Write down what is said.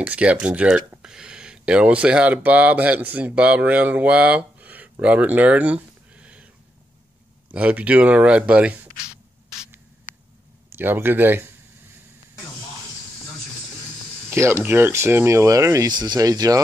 Thanks, Captain Jerk. And I want to say hi to Bob. I hadn't seen Bob around in a while. Robert Nurden. I hope you're doing all right, buddy. You have a good day. Captain Jerk sent me a letter. He says, hey, John.